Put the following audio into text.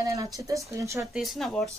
నచ్చితే screen shot తీసి నా వాట్సాప్.